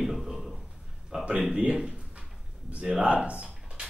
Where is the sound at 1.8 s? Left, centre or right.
Centre.